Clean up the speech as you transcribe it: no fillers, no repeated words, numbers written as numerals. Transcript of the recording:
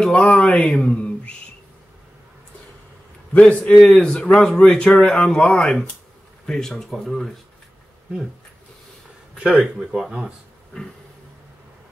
Limes. This is raspberry, cherry and lime. Peach sounds quite nice. Yeah. Cherry can be quite nice.